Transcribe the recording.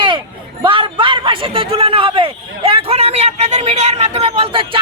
বারবার ফাঁসিতে ঝুলানো হবে। এখন আমি আপনাদের মিডিয়ার মাধ্যমে বলতে চাই।